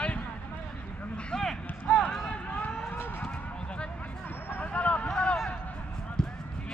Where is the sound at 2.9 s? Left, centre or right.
Left.